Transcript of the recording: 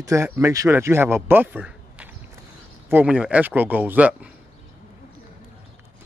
To make sure that you have a buffer for when your escrow goes up.